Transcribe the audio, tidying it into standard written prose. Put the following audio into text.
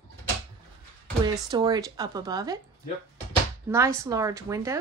With storage up above it. Yep. Nice large window.